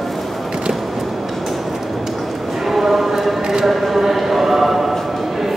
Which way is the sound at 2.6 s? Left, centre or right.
Centre.